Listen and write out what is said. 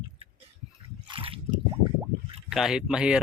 Kahit mahirap.